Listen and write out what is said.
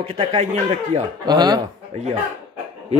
Que tá caindo aqui, ó. Aham. Aí, ó. Aí, ó.